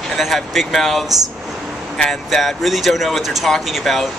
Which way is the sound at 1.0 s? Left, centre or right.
Right.